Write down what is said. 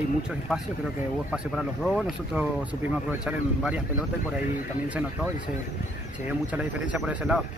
Hay muchos espacios, creo que hubo espacio para los dos, nosotros supimos aprovechar en varias pelotas y por ahí también se notó y se vio mucha la diferencia por ese lado.